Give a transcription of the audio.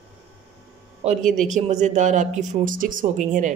और ये देखिए मज़ेदार आपकी फ्रूट स्टिक्स हो गई हैं रेडी।